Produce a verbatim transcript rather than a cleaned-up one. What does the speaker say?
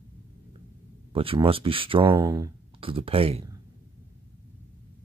But you must be strong through the pain.